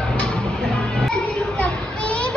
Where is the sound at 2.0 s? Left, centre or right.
Left.